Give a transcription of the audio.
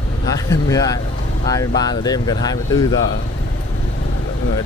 22, 23 giờ đêm, gần 24 giờ. Lượng người.